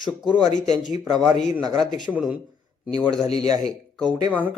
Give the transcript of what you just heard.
शुक्रवारी त्यांची प्रभारी नगराध्यक्ष म्हणून निवड झालेली आहे. कवठे.